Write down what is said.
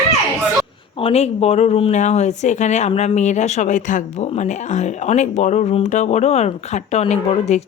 অনেক বড় রুম নেওয়া হয়েছে, এখানে আমরা মেয়েরা সবাই থাকবো। মানে অনেক বড় রুমটাও বড় আর খাটটা অনেক বড়।